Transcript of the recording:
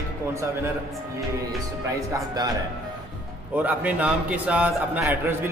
कौन सा विनर ये इस प्राइज़ का हकदार है। और अपने नाम के साथ अपना एड्रेस भी।